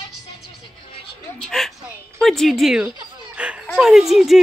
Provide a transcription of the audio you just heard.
What'd you do? What did you do?